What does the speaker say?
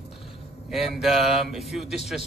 And if you disrespect